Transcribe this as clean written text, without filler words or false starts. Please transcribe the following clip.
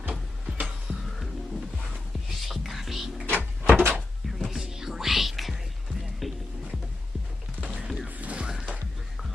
Is she coming? Is she awake?